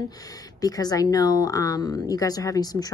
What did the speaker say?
because I know you guys are having some trouble.